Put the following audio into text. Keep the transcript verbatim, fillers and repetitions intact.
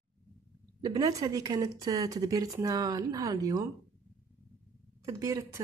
البنات هذه كانت تدبيرتنا لنهار اليوم، تدبيرة.